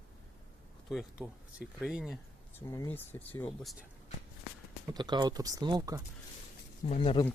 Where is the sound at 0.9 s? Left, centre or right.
Centre.